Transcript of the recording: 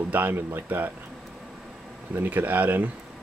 Diamond like that. And then you could add in.